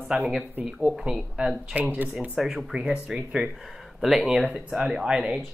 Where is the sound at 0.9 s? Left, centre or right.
Centre.